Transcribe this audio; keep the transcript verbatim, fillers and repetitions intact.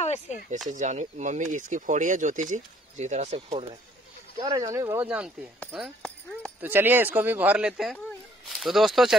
जैसे जानवी मम्मी इसकी फोड़ी है, ज्योति जी जिस तरह से फोड़ रहे हैं। क्या रे जानवी बहुत जानती है, हा? तो चलिए इसको भी भर लेते हैं। तो दोस्तों।